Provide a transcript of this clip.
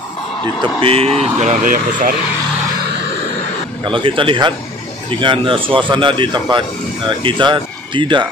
Di tepi jalan raya besar. Kalau kita lihat dengan suasana di tempat kita tidak.